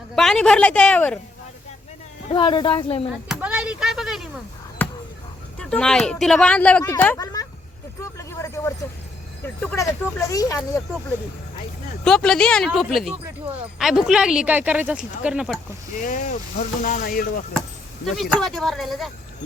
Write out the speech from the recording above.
पाणी भरलंय त्यावर, झाड टाकलंय म्हणा. ती बघायली काय बघायली मग? ते नाही, तिला बांधलंय बघ तिथं. बलमा, ते टोपलं की बरं, ते वरचं ते तुकड्याचं टोपलं दी आणि एक टोपलं दी. टोपलं दे आणि टोपलं दे. टोपलं ठेव. आई, भूक लागली, काय करायचं असलं तर कर ना पटकन. हे भरडून आणा येड वाकडं. तुम्हीच ठेवा ते भरलेलं जा.